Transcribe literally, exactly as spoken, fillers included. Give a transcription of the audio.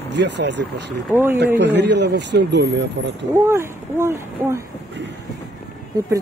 Две фазы пошли. Ой-ой-ой. Так погорело во всем доме аппаратура. Ой, ой, ой. Вы.